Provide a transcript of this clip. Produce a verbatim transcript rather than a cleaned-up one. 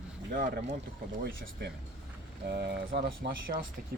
Для ремонту ходової частини. Е, Зараз в наш час такі